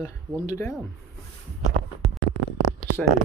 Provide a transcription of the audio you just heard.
wander down. So